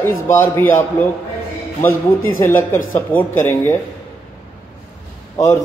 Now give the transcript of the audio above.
इस बार भी आप लोग मजबूती से लगकर सपोर्ट करेंगे और।